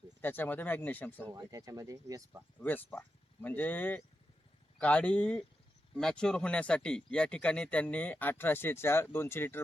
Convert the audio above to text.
त्याच्यामध्ये मॅग्नेशियम हो, आणि त्याच्यामध्ये वेस्पा. वेस्पा. म्हणजे काडी मॅच्युअर होण्यासाठी या ठिकाणी त्यांनी 1800च्या 200 लिटर.